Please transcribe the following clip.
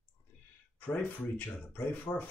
Pray for each other. Pray for our